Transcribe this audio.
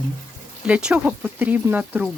Для чого потрібна труба?